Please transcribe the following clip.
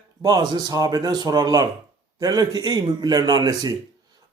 Bazı sahabeden sorarlar. Derler ki ey müminlerin annesi,